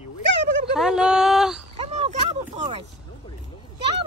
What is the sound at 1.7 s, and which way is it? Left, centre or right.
Speech, centre.